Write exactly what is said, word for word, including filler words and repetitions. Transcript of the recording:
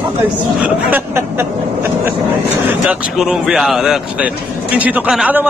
تاقش كولومبيا تاقش فين شي توقع هذا.